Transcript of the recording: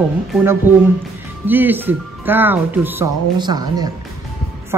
ผมอุณหภูมิ 29.2 องศาเนี่ย